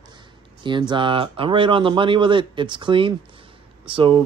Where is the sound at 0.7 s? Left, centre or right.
Centre.